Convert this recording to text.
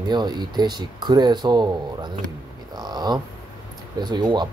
이 that이 그래서 라는 의미입니다. 그래서 요 앞.